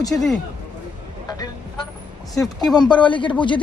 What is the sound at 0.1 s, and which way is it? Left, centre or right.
Speech, centre.